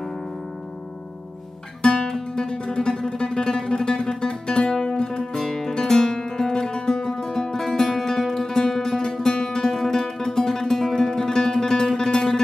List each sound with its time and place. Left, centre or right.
1.8 s music: centre